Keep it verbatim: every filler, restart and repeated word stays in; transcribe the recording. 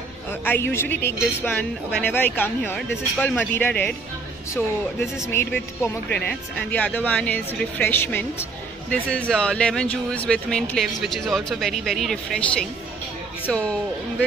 Uh, I usually take this one whenever I come here. This is called Madeira Red. So this is made with pomegranates, and the other one is Refreshment. This is uh, lemon juice with mint leaves, which is also very, very refreshing. So we'll